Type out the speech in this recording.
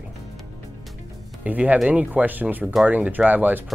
If you have any questions regarding the Drivewyze